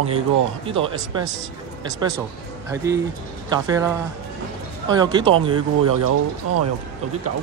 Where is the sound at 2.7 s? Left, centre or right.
Centre.